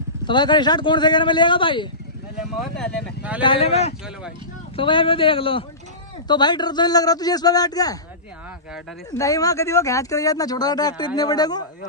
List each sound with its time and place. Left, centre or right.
0.3 s speech: centre
2.8 s speech: centre
3.4 s speech: left
9.1 s speech: centre